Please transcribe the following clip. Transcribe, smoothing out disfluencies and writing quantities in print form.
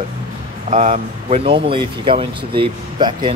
Where normally if you go into the back end